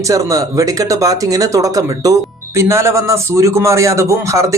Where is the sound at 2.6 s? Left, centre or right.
Right.